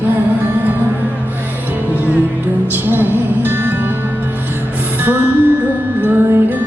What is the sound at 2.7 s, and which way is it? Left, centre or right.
Music, right.